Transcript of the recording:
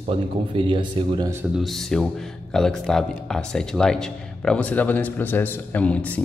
Podem conferir a segurança do seu Galaxy Tab A7 Lite. Para você estar fazendo esse processo é muito simples.